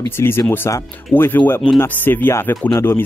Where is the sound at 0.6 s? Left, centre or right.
Left.